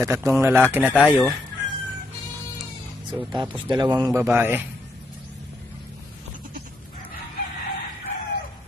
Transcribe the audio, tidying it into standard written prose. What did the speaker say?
Tatlong lalaki na tayo. So tapos dalawang babae.